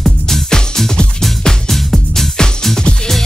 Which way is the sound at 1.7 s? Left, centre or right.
Centre.